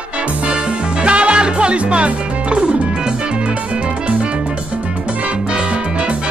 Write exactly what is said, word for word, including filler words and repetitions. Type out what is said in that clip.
Call all the policeman.